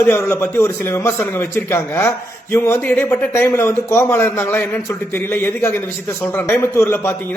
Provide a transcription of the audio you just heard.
அவர்களை பத்தி ஒரு சில விமர்சனங்கள் வச்சிருக்காங்க. இவங்க வந்து இடைப்பட்ட டைம்ல வந்து கோமால இருந்தாங்களா என்னன்னு சொல்லிட்டு தெரியல. எதுக்காக இந்த விஷயத்த சொல்றேன். கோயம்புத்தூர்ல பாத்தீங்கன்னா.